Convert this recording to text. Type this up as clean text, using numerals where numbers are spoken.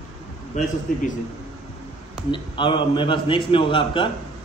बड़े सस्ते पीस है। और मेरे पास नेक्स्ट में होगा आपका।